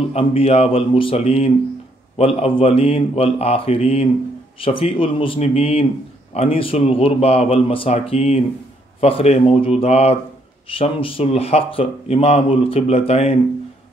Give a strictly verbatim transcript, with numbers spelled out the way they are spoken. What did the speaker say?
अंबिया वल मुरसलीन वल अव्वलीन वल आखिरीन, शफ़ीउल मुज़निबीन, अनीसुल गुरबा वल मसाकीन, फ़ख्र मौजूदात, शम्सुल हक़, इमामुल क़िबलतैन।